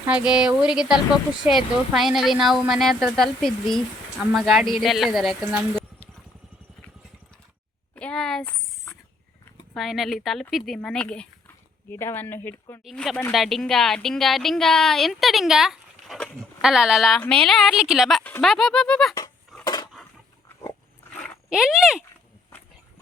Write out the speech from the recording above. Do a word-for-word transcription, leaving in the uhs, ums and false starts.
ಹಾಗೆ ಊರಿಗೆ ತಲುಪೋ ಖುಷಿ ಆಯಿತು. ಫೈನಲಿ ನಾವು ಮನೆ ಹತ್ರ ತಲುಪಿದ್ವಿ. ಅಮ್ಮ ಗಾಡಿ ಇಳಿಸ್ತಿದ್ದಾರೆ, ಯಾಕಂದ್ರೆ ನಮ್ಮದು. ಎಸ್, ಫೈನಲಿ ತಲುಪಿದ್ವಿ ಮನೆಗೆ. ಗಿಡವನ್ನು ಹಿಡ್ಕೊಂಡು ಡಿಂಗ ಬಂದ. ಡಿಂಗ ಡಿಂಗ ಡಿಂಗ, ಎಂತ ಡಿಂಗ? ಅಲ್ಲ ಅಲ್ಲ ಅಲ್ಲ, ಮೇಲೆ ಆಡ್ಲಿಕ್ಕಿಲ್ಲ. ಬಾ ಬಾ ಬಾ ಬಾ ಬಾ ಬಾ. ಎಲ್ಲಿ?